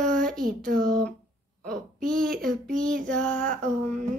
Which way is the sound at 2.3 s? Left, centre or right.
Right.